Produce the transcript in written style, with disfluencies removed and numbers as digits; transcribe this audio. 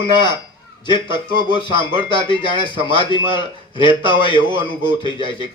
જે તત્વબોધ સાંભળતાથી જાણે સમાધિમાં રહેતા હોય એવો અનુભવ થઈ જાય છે.